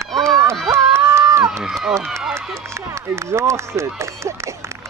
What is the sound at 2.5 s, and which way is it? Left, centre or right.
Speech, right.